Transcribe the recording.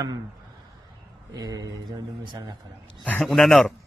No me salen las palabras. Un honor.